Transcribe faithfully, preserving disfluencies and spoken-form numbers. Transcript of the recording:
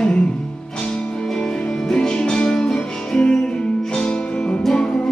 That you look strange. I walk.